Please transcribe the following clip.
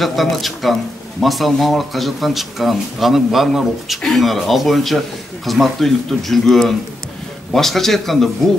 Каражаттарына чыккан, массалык маалымат каражаттан чыккан, аны баарыңар окуп чыктыңар, ал боюнча кызматты иликтеп жүргөн. Башкача айтканда, бул.